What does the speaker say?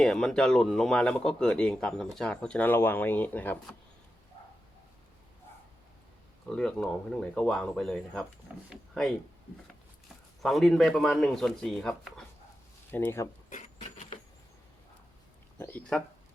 เนี่ยมันจะหล่นลงมาแล้วมันก็เกิดเองตามธรรมชาติ เพราะฉะนั้นเราวางไว้อย่างนี้นะครับ ก็เลือกหน่อขึ้นตรงไหนก็วางลงไปเลยนะครับ ให้ ฝังดินไปประมาณ1/4ครับ แค่นี้ครับ อีกสัก